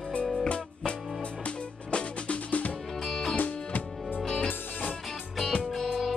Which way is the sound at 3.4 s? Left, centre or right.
Left.